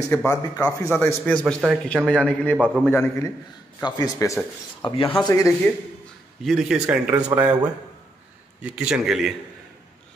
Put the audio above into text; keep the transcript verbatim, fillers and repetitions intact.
इसके बाद भी काफ़ी ज़्यादा स्पेस बचता है किचन में जाने के लिए, बाथरूम में जाने के लिए काफ़ी स्पेस है। अब यहाँ से ही देखिए, ये देखिए इसका एंट्रेंस बनाया हुआ है, ये किचन के लिए।